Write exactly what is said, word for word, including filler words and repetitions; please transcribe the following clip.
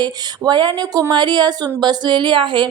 वयाने कुमारी असून बसलेली आहे.